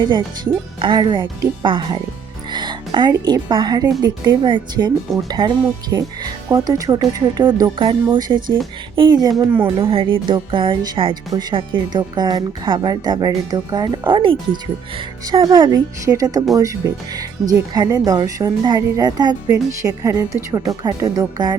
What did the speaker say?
যাচ্ছি আরও একটি পাহাড়ে। আর এই পাহাড়ে দেখতে পাচ্ছেন ওঠার মুখে কত ছোট ছোট দোকান বসেছে। এই যেমন মনোহারির দোকান, সাজ পোশাকের দোকান, খাবার দাবারের দোকান, অনেক কিছু। স্বাভাবিক, সেটা তো বসবে। যেখানে দর্শনধারীরা থাকবেন সেখানে তো ছোটোখাটো দোকান।